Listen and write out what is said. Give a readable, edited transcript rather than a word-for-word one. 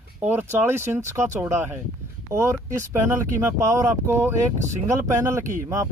और 40 इंच का चौड़ा है। और इस पैनल की मैं पावर आपको एक सिंगल पैनल की मैं।